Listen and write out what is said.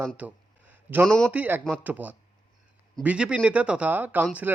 জনমতই একমাত্র পথ। বিজেপি নেতা তথা কাউন্সিলর।